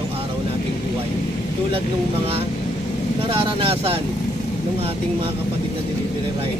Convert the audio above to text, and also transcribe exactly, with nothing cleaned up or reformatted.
Araw nating buhay. Tulad ng mga nararanasan ng ating mga kapatid na delivery rider.